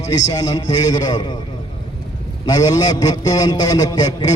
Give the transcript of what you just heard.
ಕಿಸಾನ್ ಅಂತ ಹೇಳಿದ್ರು ಅವರು. ನಾವೆಲ್ಲ ಬಿತ್ತುವಂತ ಒಂದು ಟ್ಯಾಕ್ಟ್ರಿ.